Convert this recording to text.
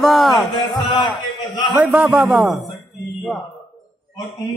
वाह। दर्द ऐसा कि वजाहत भाई वाह, वाह, वाह। हो सकती। और।